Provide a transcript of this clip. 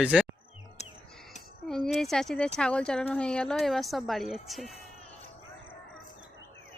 এই যে চাচিদের ছাগল চালানো হয়ে গেল, এবার সব বাড়ি যাচ্ছে।